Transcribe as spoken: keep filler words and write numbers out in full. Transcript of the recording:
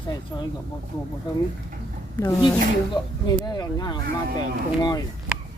ใส่ซอยกับบ่ตัวบ่ถึง โดย ยี่ก็อยู่ก็นี่ได้เอาง่ายออกมาแต่กงอย.